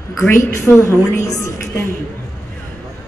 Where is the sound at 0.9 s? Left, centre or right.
Left.